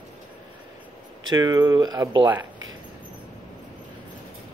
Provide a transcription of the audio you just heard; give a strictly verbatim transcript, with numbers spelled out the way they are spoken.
to a black.